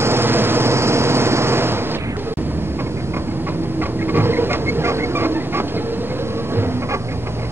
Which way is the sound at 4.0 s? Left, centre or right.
Right.